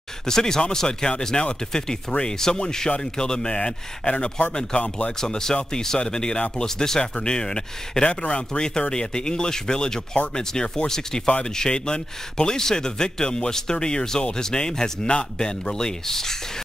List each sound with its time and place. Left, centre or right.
0.3 s speech: centre; by 4.5 s left
5.2 s speech: centre